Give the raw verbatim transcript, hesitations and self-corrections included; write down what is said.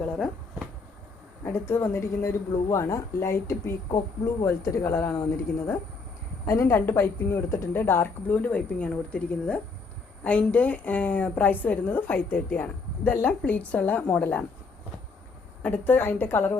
Colour. അടുത്ത് വന്നിരിക്കുന്ന ഒരു ബ്ലൂ ആണ്. Light peacock blue പോലത്തെ ഒരു കളറാണ് വന്നിരിക്കുന്നത്. അതിനും രണ്ട് പൈപ്പിംഗ് കൊടുത്തിട്ടുണ്ട്. ഡാർക്ക് ബ്ലൂവിന്റെ പൈപ്പിംഗ് ആണ് കൊടുത്തിരിക്കുന്നത്. അതിന്റെ പ്രൈസ് വരുന്നത് ഫൈവ് തേർട്ടി ആണ്. ഇതെല്ലാം പ്ലീറ്റ്സ് ഉള്ള മോഡലാണ്. അടുത്ത് അതിന്റെ കളർ.